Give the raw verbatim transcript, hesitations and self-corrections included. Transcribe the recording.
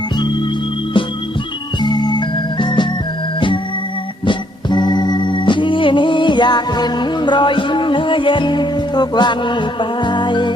ที่นี้อยากเห็นรอยยิ้มเนื้อเย็นทุกวันไป